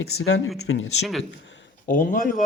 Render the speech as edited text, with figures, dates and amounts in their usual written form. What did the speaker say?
Eksilen 3000'liyiz. Şimdi onlar.